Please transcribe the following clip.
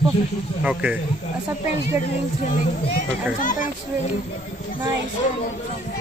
Perfect. Okay. Sometimes get a little thrilling. Okay. And sometimes really nice and soft.